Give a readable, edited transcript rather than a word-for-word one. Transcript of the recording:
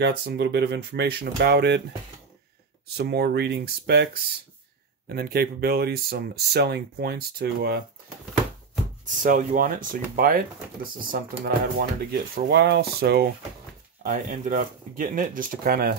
Got some little bit of information about it, some more reading specs, and then capabilities, some selling points to sell you on it so you buy it. This is something that I had wanted to get for a while, so I ended up getting it just to kind of